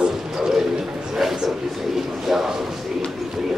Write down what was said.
حوالي 95 97%.